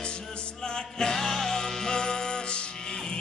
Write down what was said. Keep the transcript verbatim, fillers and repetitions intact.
Just like Al Pacino.